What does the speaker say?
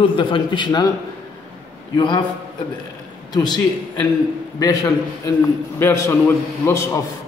The functional, you have to see in patient, in person with loss of.